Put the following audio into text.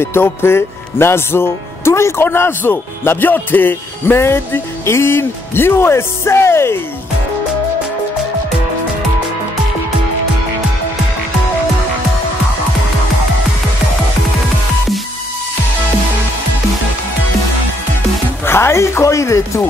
Tope nazo tuliko nazo na vyote made in USA. Haiko ile tu.